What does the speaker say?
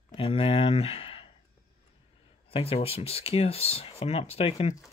And then I think there were some skiffs, if I'm not mistaken.